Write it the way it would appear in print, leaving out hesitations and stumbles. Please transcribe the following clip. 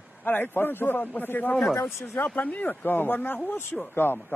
Olha lá, ele mandou, Deixa eu falar com você, calma. Quer dar o sinal pra mim, ó. Calma. Eu moro na rua, senhor. Calma.